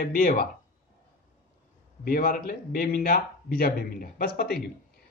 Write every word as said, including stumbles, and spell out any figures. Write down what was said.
બે વાર, બે વાર એટલે બે મીંડા, બીજા બે મીંડા, બસ પતી ગયું.